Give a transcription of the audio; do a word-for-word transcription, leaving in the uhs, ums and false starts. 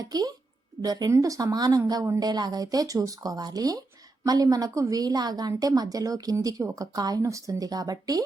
రెండు సమానంగా ఉండేలాగైతే చూసుకోవాలి. మళ్ళీ మనకు వీలాగా అంటే మధ్యలో కిందికి ఒక కాయిన్ వస్తుంది కాబట్టి.